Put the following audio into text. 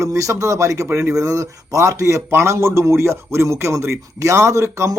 നിശബ്ദത പാലിക്കപ്പെടേണ്ടി വരുന്നത് പാർട്ടിയെ പണം കൊണ്ട് മൂടിയ ഒരു മുഖ്യമന്ത്രി. യാതൊരു.